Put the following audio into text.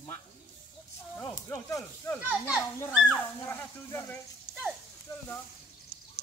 Mak. Yo, yo, cul, cul. Nyer, nyer, nyer, nyer. Cul, cul, cul.